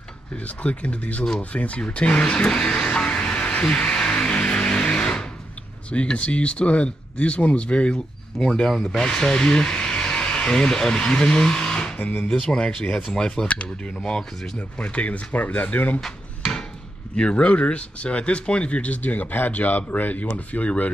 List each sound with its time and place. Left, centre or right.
0.4 s speech: left
3.9 s a sound: left
6.1 s speech: left
12.0 s speech: left
12.3 s speech: left
15.3 s speech: left
17.1 s speech: left
19.3 s speech: left